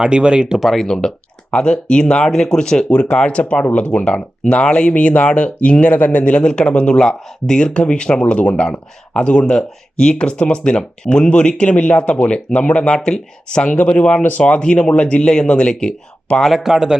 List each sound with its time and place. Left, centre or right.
0.0 s speech: centre
0.6 s speech: centre
0.9 s speech: centre
16.6 s speech: centre